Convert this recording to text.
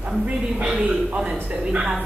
I'm really, really honoured that we have